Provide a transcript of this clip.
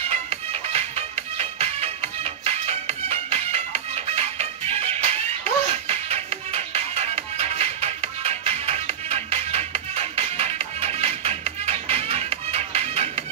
(no speech)